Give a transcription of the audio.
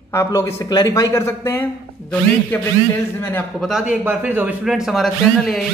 आप लोग इससे क्लैरिफाई कर सकते हैं। जो नीट की अपडेट डिटेल्स मैंने आपको बता दी। एक बार फिर जो स्टूडेंट्स हमारा चैनल है।